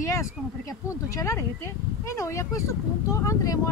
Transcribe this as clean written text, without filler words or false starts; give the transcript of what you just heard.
Escono perché appunto c'è la rete e noi a questo punto andremo.